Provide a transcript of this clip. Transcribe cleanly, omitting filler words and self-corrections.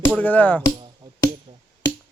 ఇప్పుడు కదా.